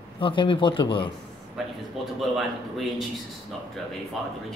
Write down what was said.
Oh, can be portable. Yes. But if it's portable one, the range is not very far. The range